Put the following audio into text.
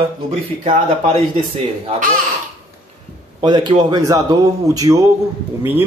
Lubrificada para eles descerem. Agora, olha aqui o organizador, o Diogo, o menino.